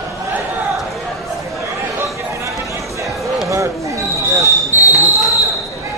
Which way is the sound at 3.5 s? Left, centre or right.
Right.